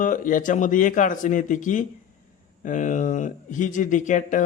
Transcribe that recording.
याच्यामध्ये एक अडचण येते की ही जी डिकॅट.